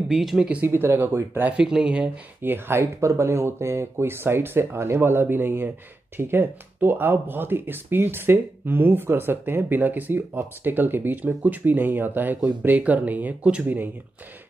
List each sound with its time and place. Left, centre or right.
0.1 s speech: centre
0.7 s speech: right
1.6 s speech: centre
2.4 s speech: right